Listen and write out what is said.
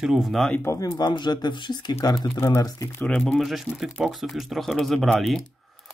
Równa i powiem Wam, że te wszystkie karty trenerskie, które, bo my żeśmy tych boksów już trochę rozebrali.